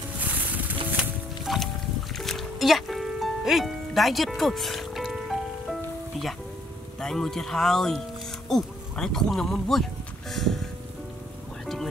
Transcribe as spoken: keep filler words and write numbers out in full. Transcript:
យ៉ាអេដៃទៀតគយ៉ាដៃមួយទៀតហើយអូអានេះធំយ៉ាងមុនវើយ។